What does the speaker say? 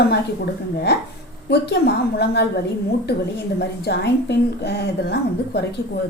குணமாக்கி கொடுக்குங்க. முக்கியமாக முழங்கால் வலி, மூட்டு வலி, இந்த மாதிரி ஜாயிண்ட் பெயின் இதெல்லாம் வந்து குறைக்க.